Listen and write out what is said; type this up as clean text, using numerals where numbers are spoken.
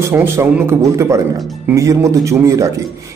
সমস্যা অন্যকে বলতে পারে না, নিজের মধ্যে জমিয়ে রাখে।